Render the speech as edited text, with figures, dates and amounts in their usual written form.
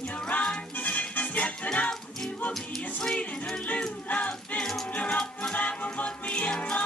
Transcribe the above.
Your arms. Stepping out with you will be a sweet interlude. A builder up that will put me in the